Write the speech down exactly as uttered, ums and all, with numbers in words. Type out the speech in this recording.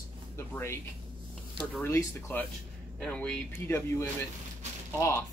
The brake, or to release the clutch, and we P W M it off.